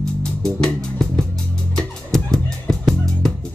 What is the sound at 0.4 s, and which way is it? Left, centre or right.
Music, centre.